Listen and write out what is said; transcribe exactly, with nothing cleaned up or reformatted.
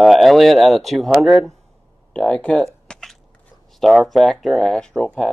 Uh, Elliott out of two hundred. Die cut. Star Factor, Astral Patch.